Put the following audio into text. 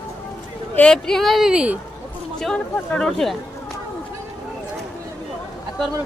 ଏ ପ୍ରିୟଙ୍କା ଦିଦି, ସେମାନେ ଫଟୋ ଉଠିବା।